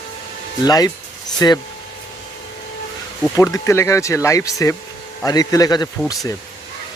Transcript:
Life save, উপর দিকতে লেখা হয়েছে লাইফ সেভ, আর দিকতে লেখা আছে ফুড সেভ।